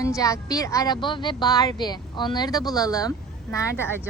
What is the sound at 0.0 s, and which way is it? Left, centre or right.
Speech, centre.